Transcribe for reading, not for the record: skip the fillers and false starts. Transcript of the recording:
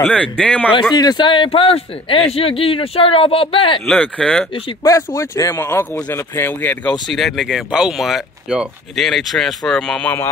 Look, then my But she the same person. And she'll give you the shirt off her back. Look, cuz. If she mess with you. Then my uncle was in the pen. We had to go see that nigga in Beaumont. Yo. And then they transferred my mama.